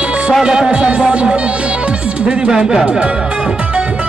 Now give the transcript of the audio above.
स्वागत है संपूर्ण दीदी बहन का।